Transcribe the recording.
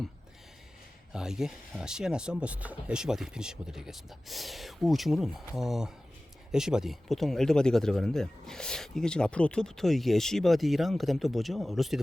이게 시에나 Sunburst ash body finish 모델이 되겠습니다. 오, 이 친구는 ash body, 보통 alder body가 들어가는데 이게 지금 앞으로 2부터 이게 ash body랑 그다음 또 뭐죠? Roasted.